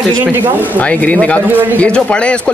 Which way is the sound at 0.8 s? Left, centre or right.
Left.